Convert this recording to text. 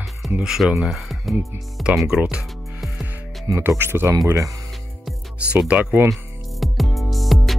Душевная. Там грот. Мы только что там были. Судак вон.